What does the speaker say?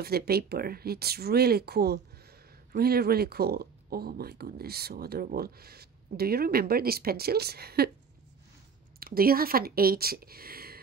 Of the paper. It's really cool. Really, really cool. Oh my goodness, so adorable. Do you remember these pencils? Do you have an age?